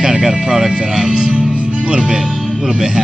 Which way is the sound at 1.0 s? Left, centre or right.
Right.